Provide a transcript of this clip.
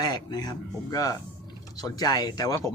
รกนะครับ ผมก็ สนใจแต่ว่าผม